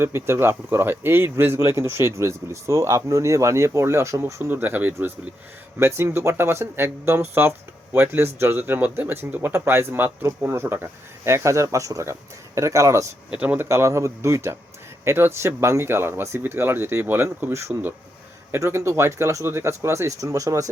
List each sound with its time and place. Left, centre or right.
0.0 s speech: right
4.4 s speech: right
13.3 s speech: centre
13.6 s speech: right